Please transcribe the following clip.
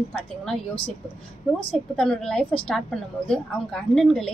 பார்த்தீங்கன்னா யோசேப்பு. யோசேப்பு தன்னோட லைஃப்பை ஸ்டார்ட் பண்ணும்போது அவங்க அண்ணன்களே.